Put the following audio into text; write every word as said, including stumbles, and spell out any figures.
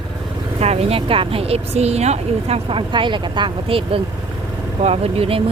ถ่ายบรรยากาศให้ FC เนาะอยู่ทางฝั่งไทยและก็ต่างประเทศเบิ่ง เพราะว่าเพิ่นอยู่ในเมือง.